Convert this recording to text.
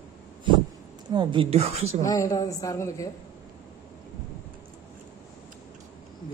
ହଁ, ଭିଡ଼ିଓ କରୁଛୁ। ନାଇଁ, ଏଇଟା ସାର୍ଙ୍କୁ ଦେଖେ।